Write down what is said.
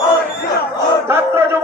ছাত্র।